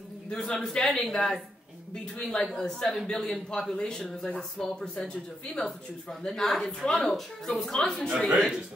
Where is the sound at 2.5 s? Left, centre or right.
Centre.